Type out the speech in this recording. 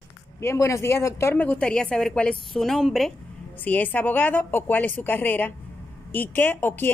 Bien, buenos días, doctor. Me gustaría saber cuál es su nombre, si es abogado o cuál es su carrera y qué o quién.